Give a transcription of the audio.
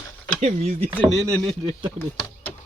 Miss দিয়েছে, নে নে নে, রেটটা নে।